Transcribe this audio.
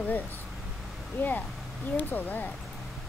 This. Yeah, cancel that.